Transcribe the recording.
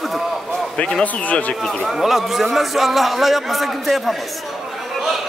Budur. Peki nasıl düzelecek bu durum? Valla düzelmez, Allah yapmasa kimse yapamaz.